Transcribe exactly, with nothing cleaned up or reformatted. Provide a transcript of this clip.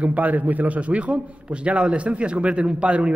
Un padre es muy celoso de su hijo, pues ya en la adolescencia se convierte en un padre universal.